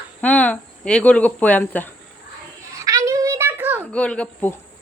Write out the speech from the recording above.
हां, हे गोलगप्पू आहे आमचा. आणि मी दाखव. गोलगप्पू.